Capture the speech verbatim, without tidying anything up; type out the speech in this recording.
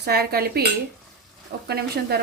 ఒకసారి కలిపి ఒక్క నిమిషం తర్వాత.